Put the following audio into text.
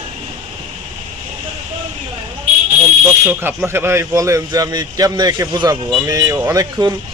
এখন দর্শক আপনারাই বলেন যে আমি কেমনে একে বোঝাবো। আমি অনেকক্ষণ